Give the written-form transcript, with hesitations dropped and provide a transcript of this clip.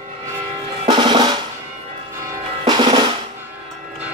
(no speech)